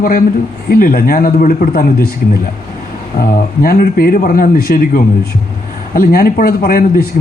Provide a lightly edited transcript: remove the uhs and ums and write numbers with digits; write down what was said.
പറയാൻ പറ്റും? ഇല്ലില്ല, ഞാനത് വെളിപ്പെടുത്താൻ ഉദ്ദേശിക്കുന്നില്ല. ഞാനൊരു പേര് പറഞ്ഞാൽ നിഷേധിക്കുമെന്ന് ചോദിച്ചു. അല്ല, ഞാനിപ്പോഴത് പറയാൻ ഉദ്ദേശിക്കുന്നില്ല.